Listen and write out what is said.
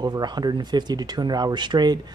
Over 150 to 200 hours straight.